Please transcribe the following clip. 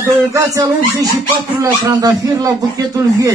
Adăugați al 84-lea trandafir la buchetul vieții.